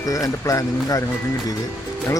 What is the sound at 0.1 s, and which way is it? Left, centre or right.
Speech, left.